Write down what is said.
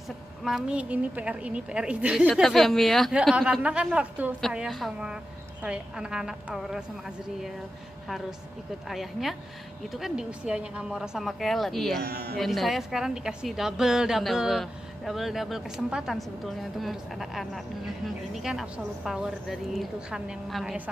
Mami ini PR ini PR itu. Tetap ya, Mi ya. Ya, karena kan waktu saya sama saya anak-anak Aura sama Azriel harus ikut ayahnya, itu kan di usianya Amora sama Kellen. Jadi saya sekarang dikasih double double double double kesempatan sebetulnya untuk urus anak-anak. Nah, ini kan absolute power dari Tuhan Yang Maha Esa.